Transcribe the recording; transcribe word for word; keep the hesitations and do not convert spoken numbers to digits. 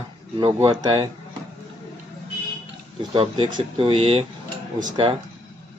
लोगो आता है। दोस्तों आप देख सकते हो ये उसका।